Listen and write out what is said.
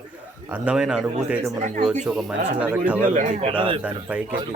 అందమైన అనుభూతి అయితే మనం చూడవచ్చు. ఒక మనిషిలాగా టవర్ ఉంది ఇక్కడ. దాని పైకి ఎక్కి.